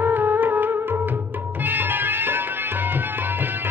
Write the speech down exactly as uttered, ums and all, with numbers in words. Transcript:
(no speech)